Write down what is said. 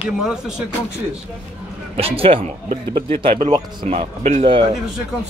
Démarrات في 56. باش نتفاهموا بال détail بالوقت ثم قبل. هذه في.